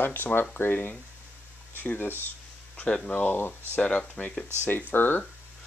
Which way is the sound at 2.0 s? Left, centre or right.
Left.